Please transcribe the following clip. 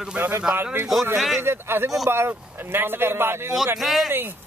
اوتھے اسیں وی باہر نیکسٹ ویک باربی کیو کرنی اے نہیں؟